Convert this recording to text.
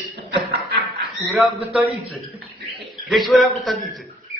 Urangutaniță. Deci urangutaniță.